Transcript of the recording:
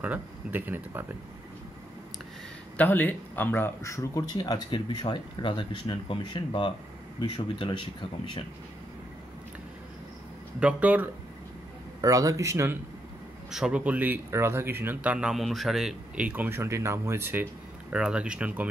আপনারা দেখে নিতে পারবেন। তাহলে আমরা শুরু করছি আজকের বিষয় রাধাকৃষ্ণন কমিশন বা বিশ্ববিদ্যালয় শিক্ষা কমিশন। ডক্টর রাধাকৃষ্ণন, সর্বপল্লী রাধাকৃষ্ণন, তার নাম অনুসারে এই কমিশনটির নাম হয়েছে রাধাকৃষ্ণন।